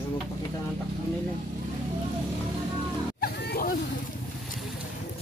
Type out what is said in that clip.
Magpakita ng takbo nila.